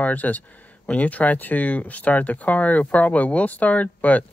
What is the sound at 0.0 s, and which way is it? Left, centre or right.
Speech, left.